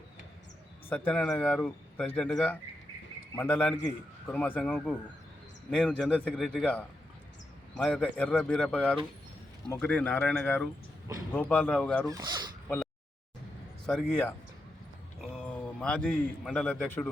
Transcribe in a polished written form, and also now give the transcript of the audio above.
సత్యనారాయణ గారు ప్రెసిడెంట్గా, మండలానికి కుర్మా సంఘంకు నేను జనరల్ సెక్రటరీగా, మా యొక్క ఎర్ర బీరప్ప గారు, ముఖరి నారాయణ గారు, గోపాలరావు గారు, వాళ్ళ స్వర్గీయ మాజీ మండల అధ్యక్షుడు.